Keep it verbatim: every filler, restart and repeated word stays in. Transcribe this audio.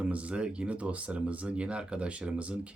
Yeni dostlarımızın, yeni arkadaşlarımızın.